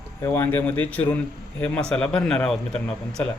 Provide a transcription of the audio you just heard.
या वांग्यामध्ये चिरून हे मसाला भरणार आहोत मित्रांनो आपण. चला.